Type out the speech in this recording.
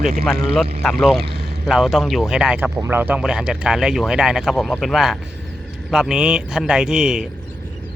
ผลิตที่มันลดต่ำลง เราต้องอยู่ให้ได้ครับผมเราต้องบริหารจัดการและอยู่ให้ได้นะครับผมเอาเป็นว่า รอบนี้ท่านใดที่